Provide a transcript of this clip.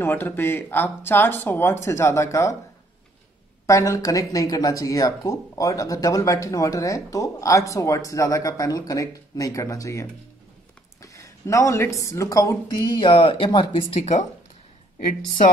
Inverter पे आप 400 वाट से ज़्यादा का पैनल कनेक्ट नहीं करना चाहिए आपको, और अगर double battery inverter है तो 800 वाट से ज़्यादा का पैनल कनेक्ट नहीं करना चाहिए। Now let's look out the MRP sticker. It's